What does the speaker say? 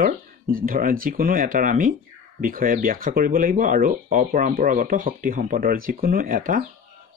যিকোনো এটাৰ আমি বিষয়ে ব্যাখ্যা কৰিব লাগিব আৰু অপৰম্পৰাগত শক্তি সম্পদৰ যিকোনো এটা।